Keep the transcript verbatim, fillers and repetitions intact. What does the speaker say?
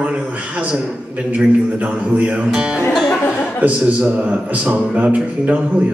Who hasn't been drinking the Don Julio, this is uh, a song about drinking Don Julio.